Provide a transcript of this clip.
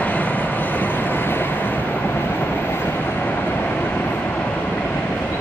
(no speech)